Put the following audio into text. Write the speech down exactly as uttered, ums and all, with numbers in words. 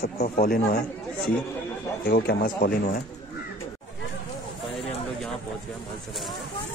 सबका fall in हुआ है। सी देखो क्या मस्त फॉल इन हुआ है। फाइनली हम लोग यहाँ पहुँच गए म्हालसरा।